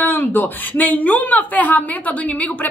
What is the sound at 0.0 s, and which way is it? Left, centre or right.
Speech, left.